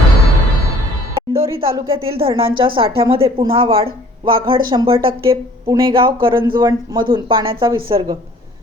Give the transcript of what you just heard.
दिंडोरी तालुक्यातील धरणांच्या साठ्यामध्ये पुन्हा वाढ. वाघाड 100%, पुणेगाव करंजवणमधून पाण्याचा विसर्ग.